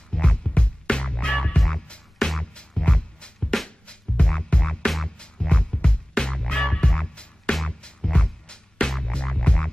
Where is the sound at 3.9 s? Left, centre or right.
Left.